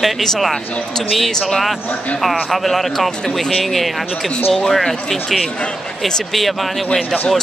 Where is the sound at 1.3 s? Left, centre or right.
Centre.